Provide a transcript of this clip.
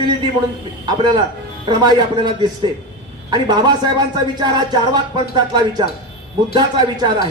म्हणून आपल्याला रमाई आपल्याला दिसते. आणि बाबासाहेबांचा विचार हा चार्वाक पंथातला विचार, बुद्धाचा विचार आहे.